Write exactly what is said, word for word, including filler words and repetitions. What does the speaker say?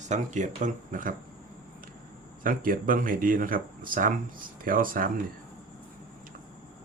สังเกตเบิ่งนะครับ สังเกตเบิ่งให้ดีนะครับสามแถวสามนี่